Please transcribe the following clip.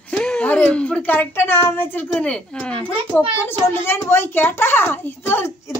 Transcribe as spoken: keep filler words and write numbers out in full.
பாரு எப்படி கரெக்டா நான் வச்சிருக்குன்னு. இப்படி பொக்குன்னு சொல்லுதேன்னு போய் கேட்டா இது ஒரு.